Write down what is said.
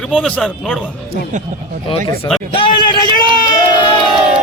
ಇರ್ಬೋದು ಸರ್, ನೋಡುವ. Okay sir.